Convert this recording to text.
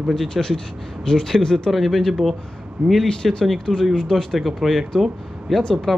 Będzie cieszyć, że już tego Zetora nie będzie, bo mieliście co niektórzy już dość tego projektu. Ja co prawda